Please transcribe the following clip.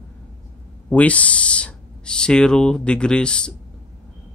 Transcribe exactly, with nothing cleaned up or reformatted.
West zero degrees.